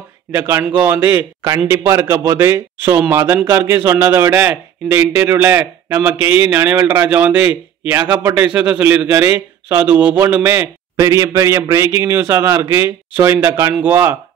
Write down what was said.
இந்த கங்குவா வந்து கண்டிப்பாக இருக்க போகுது. ஸோ மதன் கார்கே சொன்னதை விட இந்த இன்டர்வியூவில் நம்ம கே ஞானவேல் ராஜா வந்து ஏகப்பட்ட விஷயத்த சொல்லியிருக்காரு. ஸோ அது ஒவ்வொன்றுமே பெரிய பெரிய பிரேக்கிங் நியூஸாக தான் இருக்குது. ஸோ இந்த கங்குவா